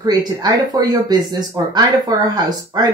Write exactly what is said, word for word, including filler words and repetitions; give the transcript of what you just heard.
Created either for your business or either for a house or